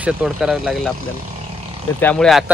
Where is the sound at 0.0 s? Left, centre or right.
Centre.